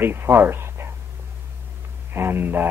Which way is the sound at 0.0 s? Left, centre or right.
Right.